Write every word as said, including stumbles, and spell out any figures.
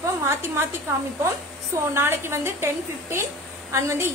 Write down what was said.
மாத்தி மாத்தி காமிப்போம். ஸோ நாளைக்கு வந்து ten fifteen and வந்து.